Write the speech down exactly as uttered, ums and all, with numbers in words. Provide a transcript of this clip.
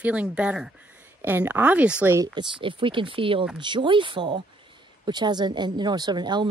Feeling better. And obviously, it's if we can feel joyful, which has an, an you know, sort of an element.